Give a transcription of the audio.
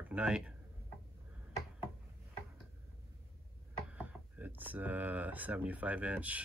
Knight. It's a 75-inch.